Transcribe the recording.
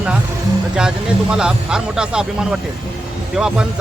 ना, तर ज्याने तुम्हाला फार मोठा असा अभिमान वाटेल. तेव्हा आपण.